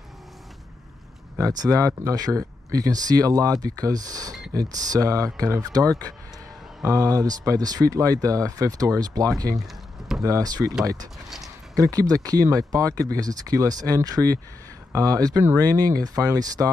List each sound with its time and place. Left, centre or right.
1.4 s speech: right
11.7 s speech: right